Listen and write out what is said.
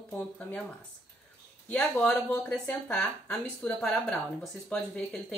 Ponto na minha massa. E agora eu vou acrescentar a mistura para brownie. Vocês podem ver que ele tem